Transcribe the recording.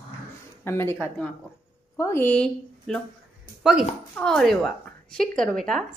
अब मैं दिखाती हूँ आपको। फॉगी लो, फॉगी, अरे वाह, शिट करो बेटा।